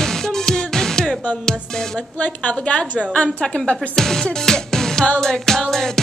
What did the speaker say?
Kick them to the curb unless they look like Avogadro. I'm talking about precipitates getting color, color.